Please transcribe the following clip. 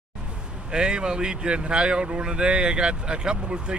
Hey, my Legion, how y'all doing today? I got a couple of things.